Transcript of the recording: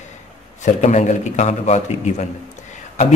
Circum angle की कहाँ पे बात हुई, गिवन में। अभी।